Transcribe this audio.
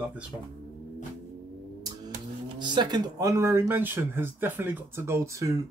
Love this one. Second honorary mention has definitely got to go to